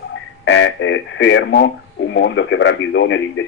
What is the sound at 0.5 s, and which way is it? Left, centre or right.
Speech, left.